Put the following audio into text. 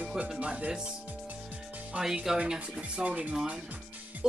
Equipment like this, i.e. going at it with soldering iron.